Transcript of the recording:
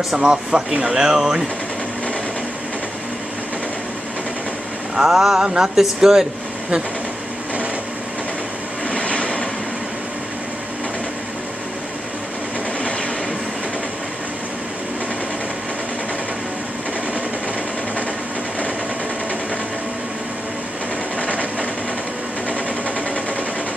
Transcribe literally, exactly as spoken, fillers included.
I'm all fucking alone. Ah, I'm not this good.